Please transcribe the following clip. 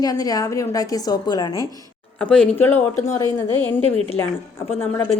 അന്ന് രാവിലെ ഉണ്ടാക്കിയ സോപ്പുകളാണ്. അപ്പോൾ എനിക്കുള്ള വോട്ടെന്ന് പറയുന്നത് എന്റെ വീട്ടിലാണ്. അപ്പോൾ നമ്മുടെ